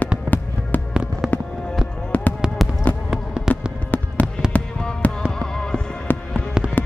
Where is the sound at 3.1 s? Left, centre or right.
Centre.